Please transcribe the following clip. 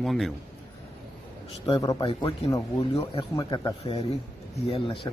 Μνημονίου. Στο Ευρωπαϊκό Κοινοβούλιο έχουμε καταφέρει οι Έλληνες.